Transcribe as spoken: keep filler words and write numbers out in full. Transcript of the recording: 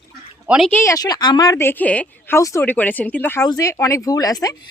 অনেকেই আসলে আমার দেখে হাউস তৈরি করেছেন, কিন্তু হাউসে অনেক ভুল আছে।